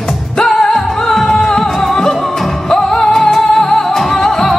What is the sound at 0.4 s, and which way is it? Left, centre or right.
Music, centre.